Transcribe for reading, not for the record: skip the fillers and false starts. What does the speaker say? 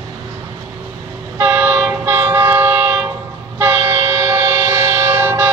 (no speech)